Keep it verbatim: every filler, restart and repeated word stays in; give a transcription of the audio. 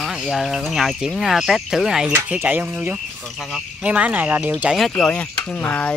Đó, giờ có nhờ chuyển test thử này sẽ chạy không nha chú. Còn xăng không? Mấy máy này là đều chạy hết rồi nha, nhưng mà.